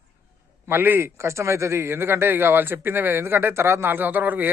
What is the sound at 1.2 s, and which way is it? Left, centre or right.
Speech, right.